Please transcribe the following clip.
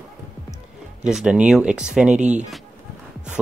It is the new Xfinity.